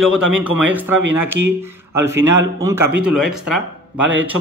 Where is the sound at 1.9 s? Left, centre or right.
Centre.